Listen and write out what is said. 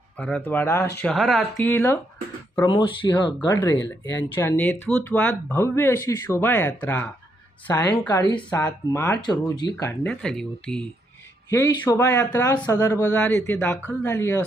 परतवाडा शहरातील प्रमोदसिंह गडरेल यांच्या नेतृत्वात भव्य अशी शोभायात्रा सायंकाळी 7 मार्च रोजी काढण्यात आली होती. ही शोभायात्रा सदर बाजार येथे दाखल झाली.